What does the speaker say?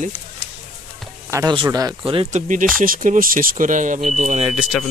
1800 টাকা করে। তো ভিডিও শেষ করবো, শেষ করে আমি দোকানের অ্যাড্রেসটা।